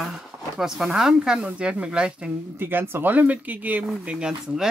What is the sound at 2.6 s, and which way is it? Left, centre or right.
Speech, right.